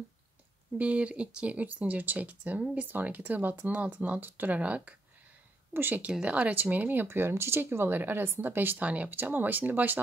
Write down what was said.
1, 2, 3 zincir çektim. Bir sonraki tığ battının altından tutturarak bu şekilde ara çimenimi yapıyorum. Çiçek yuvaları arasında 5 tane yapacağım ama şimdi baştan